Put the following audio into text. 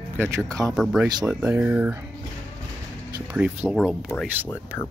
Got your copper bracelet there. It's a pretty floral bracelet, purple.